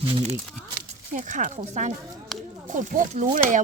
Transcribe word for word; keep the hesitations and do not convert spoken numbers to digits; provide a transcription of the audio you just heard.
มีอีก เนี่ยขาเขาสั้น ขุดปุ๊บรู้เลยอะ